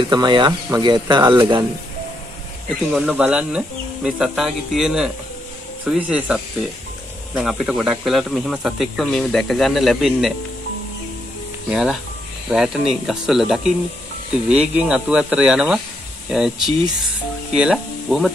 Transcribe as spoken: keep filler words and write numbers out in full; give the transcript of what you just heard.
තමයි යා මගේ අත අල්ලගන්නේ. ඉතින් ඔන්න බලන්න මේ සතාගේ තියෙන සුවිශේෂත්වය. දැන් අපිට ගොඩක් වෙලාවට මෙහෙම සතෙක්ව මෙහෙම දැක ගන්න ලැබෙන්නේ නැහැ. මෙයාලා රෑටනේ ගස්වල දකින්නේ. ඉතින් වේගෙන් අතු අතර යනවා චීස් කියලා බොහොම.